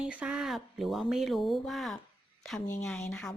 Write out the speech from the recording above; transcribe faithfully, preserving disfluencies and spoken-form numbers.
ทราบหรือว่าไม่รู้ว่าทำยังไงนะคะ